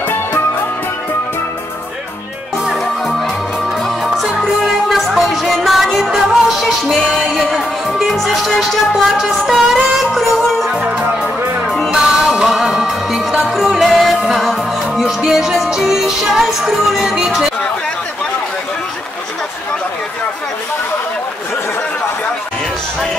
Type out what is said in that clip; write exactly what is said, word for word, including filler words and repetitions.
Co królewna spojrzy na nie, to się śmieje, więc ze szczęścia płacze stary król. Mała, piękna królewna już bierze dzisiaj z królewiczem.